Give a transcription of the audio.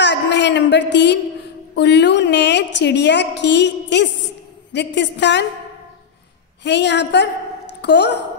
बाद में है नंबर 3, उल्लू ने चिड़िया की इस रिक्त स्थान है यहाँ पर को।